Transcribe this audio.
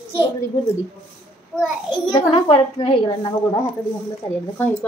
ଗୁରୁଦି ଗୁରୁଦି। ଦେଖୁନ କୁଆଡ଼େ ହେଇଗଲାଣି ତାଙ୍କ ଗୋଡ଼ ହାତ, ଦିହ ମୁଣ୍ଡ ଚାରିଆଡ଼େ ଦେଖ।